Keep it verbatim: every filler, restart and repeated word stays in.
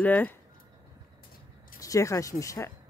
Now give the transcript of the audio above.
Çiçek açmış.